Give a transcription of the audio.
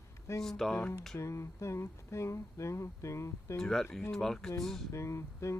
Start. Du er utvalgt.